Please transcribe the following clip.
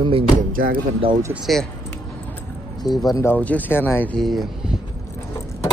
Mình kiểm tra cái phần đầu chiếc xe. Thì phần đầu chiếc xe này thì